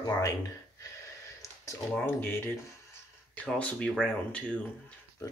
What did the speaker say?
Lined. It's elongated. It can also be round too. But